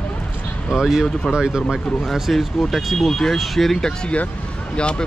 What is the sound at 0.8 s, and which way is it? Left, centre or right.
Speech, centre.